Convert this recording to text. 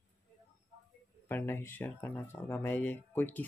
पर नहीं शेयर करना चाहूँगा मैं ये कोई किसी।